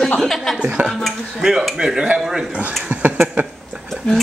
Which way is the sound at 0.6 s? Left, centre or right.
Right.